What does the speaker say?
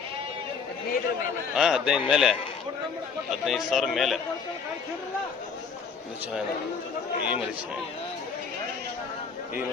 15 ಮೇಲೆ. ಹಾಂ, 15 ಮೇಲೆ, 15,000 ಮೇಲೆ. ಇದು ಚೆನ್ನಾಗಿದೆ ನೋಡಿ. ಈ ಮರಿ ಚೆನ್ನಾಗಿದೆ. ಈ.